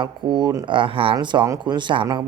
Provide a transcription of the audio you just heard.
คูณหาร2คูณ3นะครับ